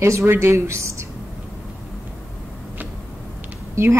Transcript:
is reduced. You